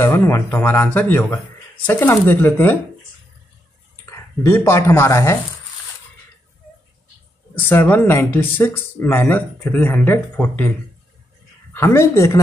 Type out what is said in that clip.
7 1, तो हमारा आंसर ये होगा। सेकंड हम देख लेते हैं, बी पार्ट हमारा है 796 माइनस 314। हमें देखना।